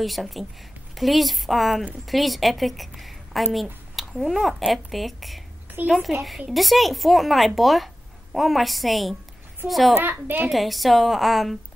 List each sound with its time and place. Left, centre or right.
0.0 s speech: centre
10.0 s a child's voice: right
10.5 s speech: centre